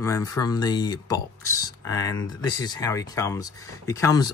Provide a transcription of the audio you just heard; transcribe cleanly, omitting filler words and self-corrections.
From the box, and this is how he comes. He comes